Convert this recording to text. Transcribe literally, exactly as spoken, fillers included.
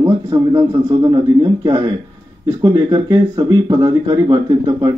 कि संविधान संशोधन अधिनियम क्या है। इसको लेकर के सभी पदाधिकारी भारतीय जनता पार्टी।